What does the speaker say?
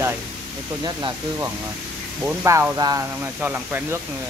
Đầy. Nên tốt nhất là cứ khoảng 4 bao ra xong là cho làm quen nước.